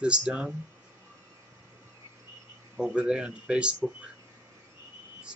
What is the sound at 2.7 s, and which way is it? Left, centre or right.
Speech, centre.